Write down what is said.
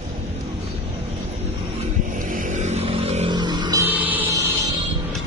(no speech)